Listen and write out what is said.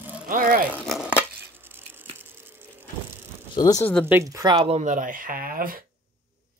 Alright. So this is the big problem that I have.